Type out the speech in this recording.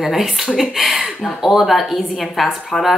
Nicely. I'm all about easy and fast products.